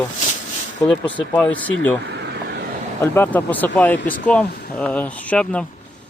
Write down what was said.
Коли посипають сіллю, Альберта посипає піском, щебнем.